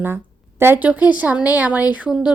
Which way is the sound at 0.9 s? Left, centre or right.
Right.